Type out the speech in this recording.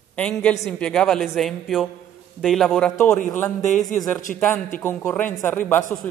Engels impiegava l'esempio dei lavoratori irlandesi esercitanti concorrenza al ribasso sui